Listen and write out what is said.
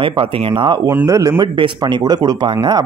பார்த்தீங்கன்னா ஒன்று limit base பண்ணி கூட கொடுப்பாங்க.